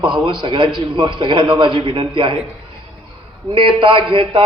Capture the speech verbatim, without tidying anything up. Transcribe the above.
पाहावं सगळ्यांची सगळ्यांना माझी विनंती आहे. नेता घेता.